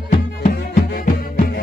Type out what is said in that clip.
(no speech)